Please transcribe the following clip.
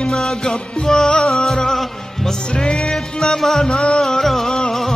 جبارة، مصريتنا منارة.